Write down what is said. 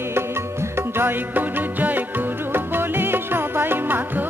জয় গুরু জয় গুরু বলে সবাই মাতো।